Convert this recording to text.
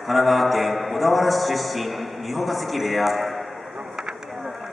神奈川県小田原市出身、三保ヶ関部屋。